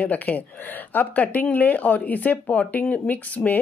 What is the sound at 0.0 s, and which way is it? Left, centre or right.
Speech, left.